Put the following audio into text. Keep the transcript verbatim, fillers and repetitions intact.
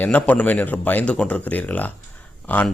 என்ன பண்ணுவேன் என்று பயந்து கொண்டிருக்கிறீர்களா?